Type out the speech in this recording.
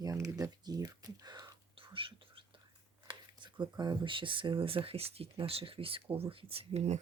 Від Авдіївки. Отвожу, відвертаю. Закликаю вищі сили, захистіть наших військових і цивільних.